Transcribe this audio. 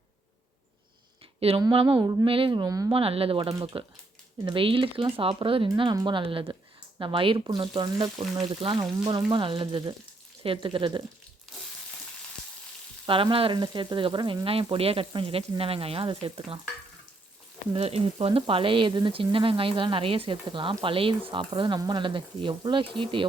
இது ரொம்ப ரொம்ப உண்மையிலே ரொம்ப நல்லது உடம்புக்கு. இந்த வெயிலுக்கெலாம் சாப்பிட்றது இன்னும் ரொம்ப நல்லது. இந்த வயிறு புண்ணு, தொண்டை புண்ணு இதுக்கெலாம் ரொம்ப ரொம்ப நல்லது இது சேர்த்துக்கிறது. வரமிளகா 2 சேர்த்ததுக்கப்புறம் வெங்காயம் பொடியாக கட் பண்ணி வச்சுருக்கேன், சின்ன வெங்காயம், அதை சேர்த்துக்கலாம். இந்த இப்போ வந்து பழைய இது, இந்த சின்ன வெங்காயம் இதெல்லாம் நிறைய சேர்த்துக்கலாம். பழைய இது சாப்பிட்றது ரொம்ப நல்லது. எவ்வளோ ஹீட்டு.